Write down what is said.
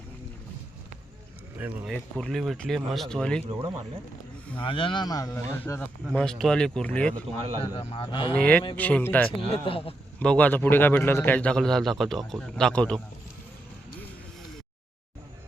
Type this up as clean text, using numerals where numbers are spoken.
हे बघा, एक कुर्ली भेटली मस्तवाली. मस्तवाली कुर्ली एक आणि एक शिंगटा आहे. बघू आता पुढे काय भेटलं तर कॅच दाखवतो.